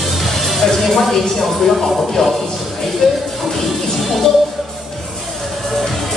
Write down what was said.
在今天欢迎现场所有好朋友一起来跟 Cookie 一起互动。